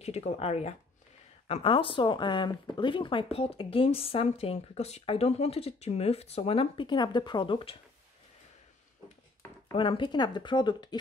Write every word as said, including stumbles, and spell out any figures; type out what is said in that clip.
Cuticle area. I'm also um, leaving my pot against something because I don't want it to move. So when I'm picking up the product, when I'm picking up the product, if